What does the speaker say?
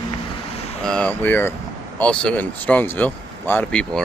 We are also in Strongsville. A lot of people